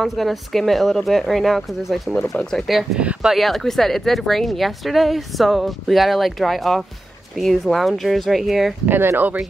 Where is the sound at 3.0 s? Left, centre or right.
Centre.